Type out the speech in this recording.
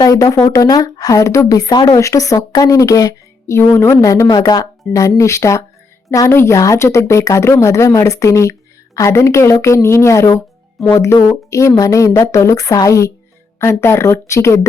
ಇದ್ದ ಫೋಟೋನ ಹರಿದು ಬಿಸಾಡೋ ಅಷ್ಟು ಸೊಕ್ಕ ನಿನಗೆ. ಇವನು ನನ್ನ ಮಗ, ನನ್ನಿಷ್ಟ. ನಾನು ಯಾರ ಜೊತೆಗೆ ಬೇಕಾದ್ರೂ ಮದ್ವೆ ಮಾಡಿಸ್ತೀನಿ. ಅದನ್ ಕೇಳೋಕೆ ನೀನ್ ಯಾರು? ಮೊದ್ಲು ಈ ಮನೆಯಿಂದ ತೊಲಗ್ ಸಾಯಿ ಅಂತ ರೊಚ್ಚಿಗೆದ್ದು.